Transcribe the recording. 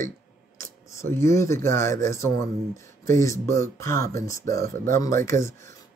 So you're the guy that's on Facebook popping stuff. And I'm like, because